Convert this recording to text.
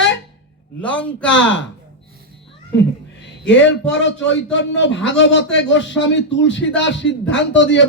লঙ্কা। এরপরও চৈতন্য ভাগবতে গোস্বামী তুলসীদাস সিদ্ধান্ত দিয়ে।